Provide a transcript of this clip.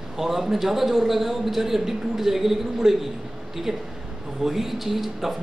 और आपने ज़्यादा जोर लगाया, वो बेचारी हड्डी टूट जाएगी लेकिन वो मुड़ेगी नहीं, ठीक है। वही चीज़ टफ।